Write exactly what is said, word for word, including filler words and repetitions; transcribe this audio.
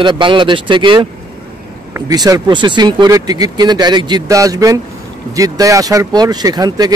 বাংলাদেশ থেকে ভিসার প্রসেসিং করে টিকিট কিনে ডাইরেক্ট জিদ্দা আসবেন। জিদ্দায় আসার পর সেখান থেকে।